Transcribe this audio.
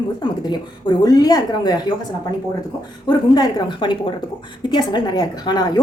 போது நமக்கு தெரியும். ஒரு ஒல்லியாக இருக்கிறவங்க யோகாசனம் பண்ணி போடுறதுக்கும் ஒரு குண்டா இருக்கிறவங்க பண்ணி போடுறதுக்கும் வித்தியாசங்கள் நிறையா இருக்குது. ஆனால்